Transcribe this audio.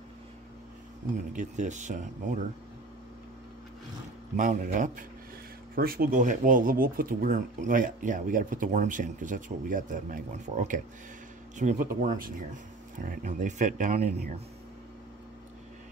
I'm going to get this motor mounted up. First, we'll go ahead. Well, we'll put the worm. Yeah, we got to put the worms in because that's what we got the MAG1 for. Okay, so we're going to put the worms in here. All right, now they fit down in here.